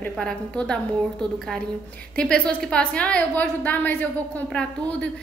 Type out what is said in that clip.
Preparar com todo amor, todo carinho. Tem pessoas que falam assim, ah, eu vou ajudar, mas eu vou comprar tudo.